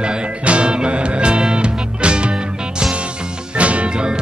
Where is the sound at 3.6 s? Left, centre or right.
Right.